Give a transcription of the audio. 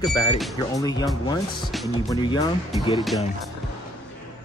About it, you're only young once, and when you're young, you get it done.